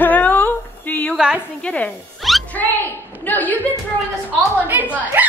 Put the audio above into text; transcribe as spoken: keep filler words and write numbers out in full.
Who do you guys think it is? Trey! No, you've been throwing us all under the bus.